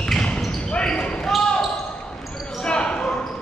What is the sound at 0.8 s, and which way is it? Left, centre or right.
Basketball bounce, centre.